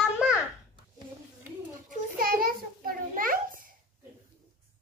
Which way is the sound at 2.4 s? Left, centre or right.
Right.